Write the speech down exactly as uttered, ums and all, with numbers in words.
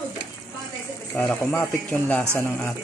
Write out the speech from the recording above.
Para kumapit yung lasa ng ating